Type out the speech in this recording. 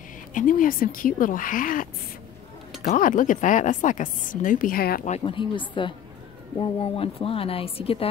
And then we have some cute little hats. God, look at that. That's like a Snoopy hat, like when he was the World War I flying ace. You get that?